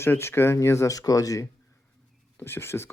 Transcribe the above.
Troszeczkę nie zaszkodzi. To się wszystko.